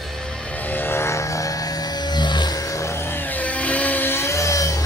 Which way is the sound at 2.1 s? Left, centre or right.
Left.